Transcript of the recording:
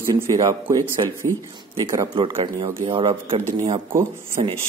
दिन फिर आपको एक सेल्फी लेकर अपलोड करनी होगी और अब कर देनी है आपको फिनिश।